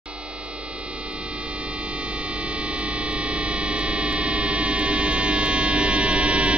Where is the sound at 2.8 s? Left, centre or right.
Right.